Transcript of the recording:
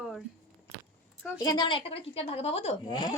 এখান থেকে আমরা একটা করে কিটক্যাট ভাগে পাবো তো?